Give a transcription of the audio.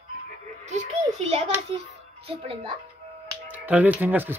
¿Crees que si le hago así se prenda? Tal vez tengas que